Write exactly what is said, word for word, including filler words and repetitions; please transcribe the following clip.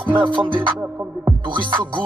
Mehr von dir. Du riechst so gut.